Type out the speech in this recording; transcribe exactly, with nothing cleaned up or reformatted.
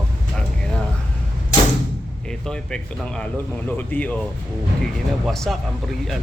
Tangina. Ito, epekto ng alon, mga lodi, oh. Okay na, wasak ang pre,